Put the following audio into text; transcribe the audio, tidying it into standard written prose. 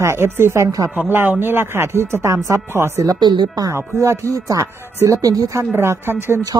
FC แฟนคลับของเรานี่แหละค่ะที่จะตาม support ศิลปินหรือเปล่าเพื่อที่จะศิลปินที่ท่านรักท่านชื่นชอบ